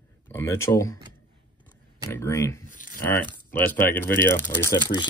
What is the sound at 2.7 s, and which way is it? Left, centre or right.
Speech, left.